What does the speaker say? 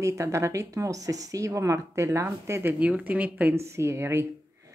Dal ritmo ossessivo martellante degli ultimi pensieri.